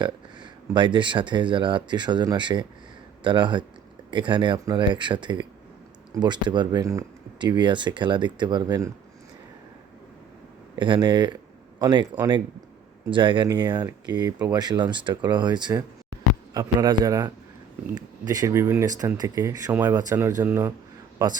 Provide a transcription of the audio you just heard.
ভাইদের সাথে যারা আত্মীয় স্বজন আসে তারা হয় এখানে আপনারা একসাথে বসতে পারবেন, টিভি আছে, খেলা দেখতে পারবেন। এখানে অনেক অনেক জায়গা নিয়ে আর কি প্রবাসী লাউঞ্জটা করা হয়েছে। আপনারা যারা দেশের বিভিন্ন স্থান থেকে সময় বাঁচানোর জন্য 5